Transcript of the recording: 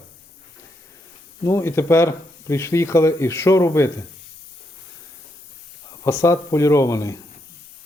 Ну і тепер прийшли, їхали, і що робити? Фасад полірований.